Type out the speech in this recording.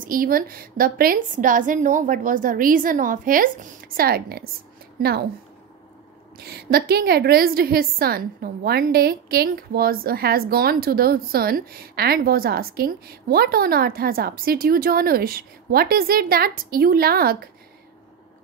Even the prince doesn't know what was the reason of his sadness. Now, the king addressed his son. Now, one day, king has gone to the son and was asking, what on earth has upset you, Janusz? What is it that you lack?